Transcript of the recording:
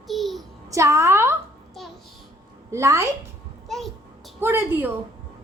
চাও, লাইক করে দিও।